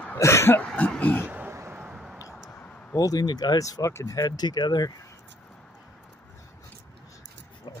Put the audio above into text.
Holding the guy's fucking head together.